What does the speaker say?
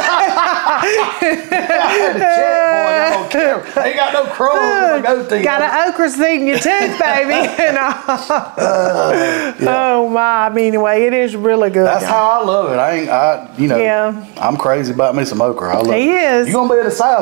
I had to check, boy. I don't care. I ain't got no crumbs in my goatee. Got an okra seed in your tooth, baby. Yeah. Oh my! Anyway, it is really good. That's how I love it. You know. Yeah. I'm crazy about me some okra. I love it. He is. You gonna be in the South?